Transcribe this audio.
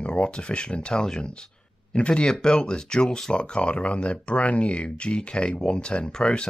Or artificial intelligence. NVIDIA built this dual slot card around their brand new GK110 processor.